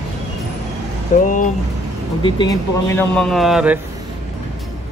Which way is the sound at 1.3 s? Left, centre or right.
Left.